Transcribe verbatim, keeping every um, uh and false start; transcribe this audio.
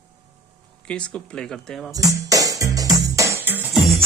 Okay, इसको play करते हैं वापस।